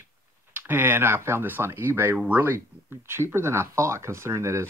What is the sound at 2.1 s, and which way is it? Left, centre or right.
Speech, right.